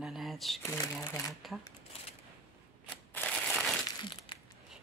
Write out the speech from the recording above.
على هذا الشكل هذا هكا.